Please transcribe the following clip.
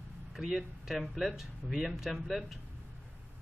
Create template, VM template.